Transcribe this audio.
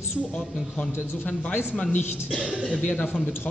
Zuordnen konnte. Insofern weiß man nicht, wer davon betroffen